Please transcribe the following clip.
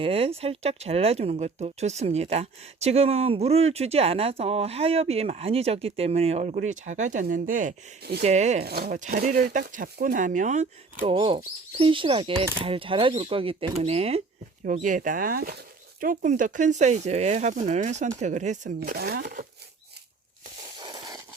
살짝 잘라주는 것도 좋습니다. 지금은 물을 주지 않아서 하엽이 많이 졌기 때문에 얼굴이 작아졌는데 이제 자리를 딱 잡고 나면 또 튼실하게 잘 자라줄 거기 때문에 여기에다 조금 더 큰 사이즈의 화분을 선택을 했습니다.